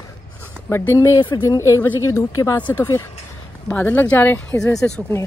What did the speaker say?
But दिन में फिर दिन 1 बजे की धूप के बाद से तो फिर बादल लग जा रहे हैं, इस वजह से सूख नहीं।